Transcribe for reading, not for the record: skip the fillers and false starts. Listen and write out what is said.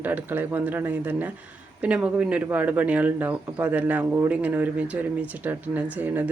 അടുക്കളയ്ക്ക് വന്നിട്ടുണ്ടെങ്കിൽ തന്നെ പിന്നെ നമുക്ക് പിന്നെ ഒരുപാട് പണികളുണ്ടാവും. അപ്പോൾ അതെല്ലാം കൂടി ഇങ്ങനെ ഒരുമിച്ച് ഒരുമിച്ചിട്ടാണ് ഞാൻ ചെയ്യണത്.